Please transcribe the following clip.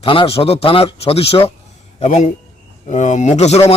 সদর থানার সদস্য এবং মোখলেসুর রহমান।